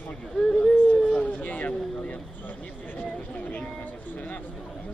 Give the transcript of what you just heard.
Nie, ja nie 14.